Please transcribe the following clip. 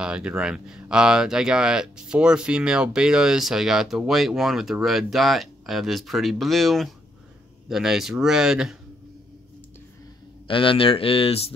Good rhyme. I got four female bettas. I got the white one with the red dot. I have this pretty blue, the nice red, and then there is